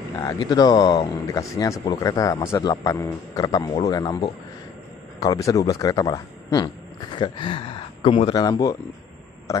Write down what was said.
Nah gitu dong, dikasihnya 10 kereta, masa 8 kereta mulu ya Nambo. Kalau bisa 12 kereta malah. Kemudian Nambo.